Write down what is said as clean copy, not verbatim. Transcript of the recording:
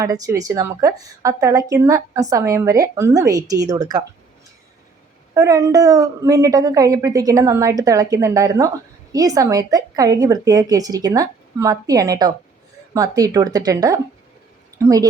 അടച്ചു വെച്ച് നമുക്ക് ആ തിളയ്ക്കുന്ന സമയം വരെ ഒന്ന് വെയിറ്റ് ചെയ്ത് കൊടുക്കാം. ഒരു 2 മിനിറ്റൊക്കെ കഴിയുമ്പോഴത്തേക്കിനെ നന്നായിട്ട് തിളയ്ക്കുന്നുണ്ടായിരുന്നു. ഈ സമയത്ത് കഴുകി വൃത്തിയാക്കി വെച്ചിരിക്കുന്ന മത്തിയാണ് കേട്ടോ. മത്തി ഇട്ട് കൊടുത്തിട്ടുണ്ട്. മീഡിയം.